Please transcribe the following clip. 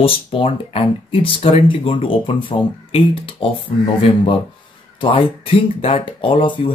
Postponed and it's currently going to open from 8th of November. So I think that all of you